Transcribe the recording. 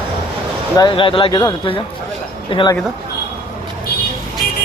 গাড়িটা লাগিয়ে দাও, চলে যাও, এখানে লাগিয়ে দাও।